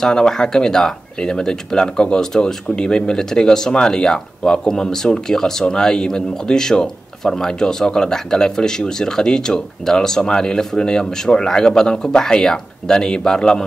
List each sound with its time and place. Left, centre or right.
0.0 s speech: centre